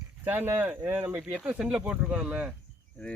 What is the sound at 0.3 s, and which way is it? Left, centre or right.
Speech, right.